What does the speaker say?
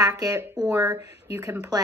Packet, or you can